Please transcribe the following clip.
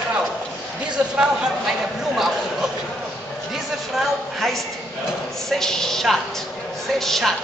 Frau. Diese Frau hat eine Blume auf dem Kopf. Diese Frau heißt Seshat. Seshat.